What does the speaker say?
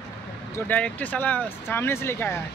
जो डायरेक्टर साला सामने से लेके आया है।